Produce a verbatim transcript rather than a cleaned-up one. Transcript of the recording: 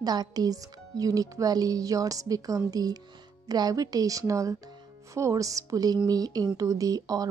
That is uniquely yours become the gravitational force pulling me into the orbit.